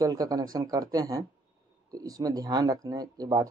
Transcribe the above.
का कनेक्शन करते हैं तो इसमें ध्यान रखने की बात।